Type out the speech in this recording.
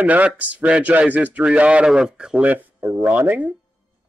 Canucks franchise history auto of Cliff Ronning.